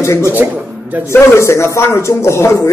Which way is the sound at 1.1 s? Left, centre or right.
Left.